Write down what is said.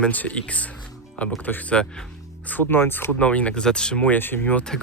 Momencie X. Albo ktoś chce schudnąć, schudnął i jednak zatrzymuje się mimo tego,